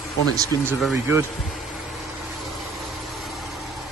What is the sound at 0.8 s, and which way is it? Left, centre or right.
Speech, centre.